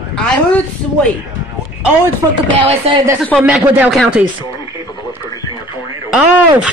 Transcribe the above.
I heard sweet. Oh, it's for Cabarrus, and this is for Megrendale counties. Storm capable of producing a tornado. Oh,